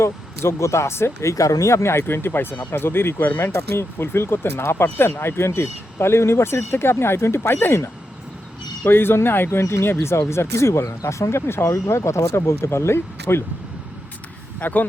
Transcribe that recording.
যোগ্যতা আছে, এই কারণেই আপনি I-20 পাইছেন। আপনার যদি রিকোয়ারমেন্ট আপনি ফুলফিল করতে না পারতেন I-20-র, তাহলে ইউনিভার্সিটি থেকে আপনি I-20 পাইতেনই না। তো এই জন্যে I-20 নিয়ে ভিসা অফিসার কিছুই বলে না, তার সঙ্গে আপনি স্বাভাবিকভাবে কথাবার্তা বলতে পারলেই হইল। এখন।